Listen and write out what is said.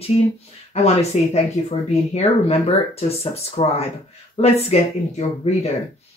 I want to say thank you for being here. Remember to subscribe. Let's get into your reading.